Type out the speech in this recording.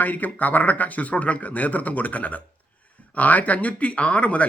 ആയിരിക്കും കബറടക്ക ശുശ്രൂഷകൾക്ക് നേതൃത്വം കൊടുക്കുന്നത്. 1506 മുതൽ.